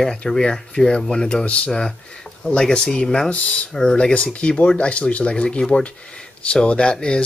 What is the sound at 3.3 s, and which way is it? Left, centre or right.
Speech, left.